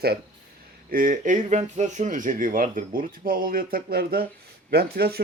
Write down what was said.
Air ventilasyon özelliği vardır. Boru tipi havalı yataklarda ventilasyon.